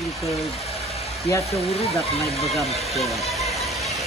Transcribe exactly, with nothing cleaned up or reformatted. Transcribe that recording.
ती अशा उरू जात नाहीत बघ आमची पोळ्या.